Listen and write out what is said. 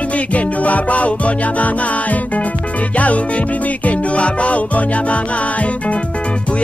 Kĩtumi kĩndũ wakwa ũmbonya mang'ae. Nĩ kyaũ kĩtumi kĩndũ wakwa ũmbonya mang'ae?